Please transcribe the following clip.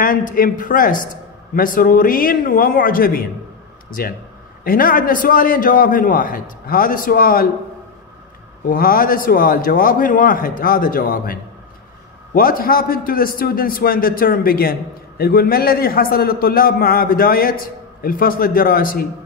And impressed، مسرورين ومعجبين. زين، هنا عندنا سؤالين جوابهن واحد، هذا سؤال وهذا سؤال جوابهن واحد، هذا جوابهن. What happened to the students when the term began؟ يقول ما الذي حصل للطلاب مع بداية الفصل الدراسي؟